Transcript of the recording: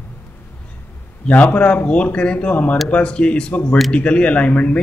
यहाँ पर आप गौर करें तो हमारे पास ये इस वक्त वर्टिकली अलाइनमेंट में।